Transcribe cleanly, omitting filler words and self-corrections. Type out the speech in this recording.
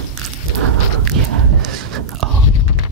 Yes. Oh.